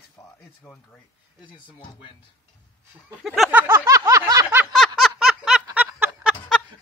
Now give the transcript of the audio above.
It's fine. It's going great. It just needs some more wind.